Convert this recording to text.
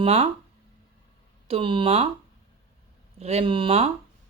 తుమ్మ, రెమ్మ.